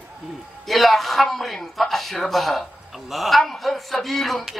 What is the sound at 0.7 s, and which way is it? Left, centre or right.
A man's voice, centre.